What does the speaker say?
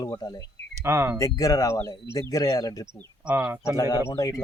కొట్టాలి, దగ్గర రావాలి, దగ్గర వేయాలి డ్రిప్. అట్లా కాకుండా ఇట్లా.